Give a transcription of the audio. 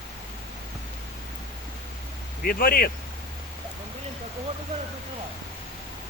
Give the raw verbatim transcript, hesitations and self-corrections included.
Від воріт. Бондаренко, кого ти зараз накриваєш?